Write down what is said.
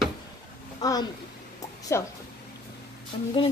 So I'm gonna